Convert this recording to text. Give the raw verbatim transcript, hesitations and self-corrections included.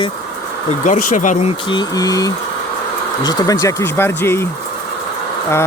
Gorsze warunki i że to będzie jakieś bardziej.